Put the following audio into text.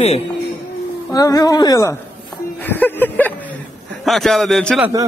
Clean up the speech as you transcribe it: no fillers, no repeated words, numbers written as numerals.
Olha o meu Mila. A cara dele, tira a.